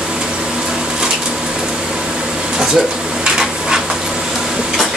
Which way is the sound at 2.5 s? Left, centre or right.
Centre.